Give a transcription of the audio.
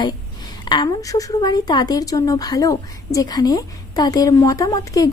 এমন শ্বশুরবাড়ি তাদের জন্য ভালো যেখানে তাদের মতামতকে।